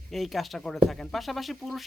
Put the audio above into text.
এই কাজটা করে থাকেন। পাশাপাশি পুরুষ।